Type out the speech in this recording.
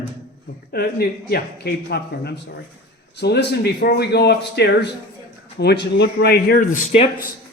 Yeah, Cape Popcorn, I'm sorry. So listen, before we go upstairs, I want you to look right here, the steps.